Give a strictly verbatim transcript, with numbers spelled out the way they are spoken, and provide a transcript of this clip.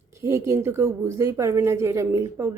খেয়ে কিন্তু কেউ বুঝতেই পারবে না যে এটা মিল্ক পাউডার।